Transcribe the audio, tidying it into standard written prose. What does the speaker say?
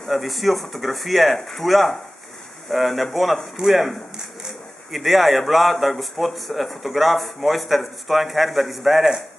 Visijo fotografije Ptuja, Nebo nad Ptujem. Ideja je bila, da gospod fotograf, mojster Stojan Kerber izbere.